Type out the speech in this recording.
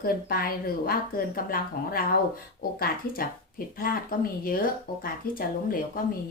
กินไปหรือว่าเกินกำลังของเรา โอกาสที่จะผิดพลาดก็มีเยอะ โอกาสที่จะล้มเหลวก็มี